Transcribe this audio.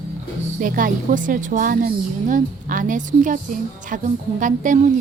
내가 이곳을 좋아하는 이유는 안에 숨겨진 작은 공간 때문이다.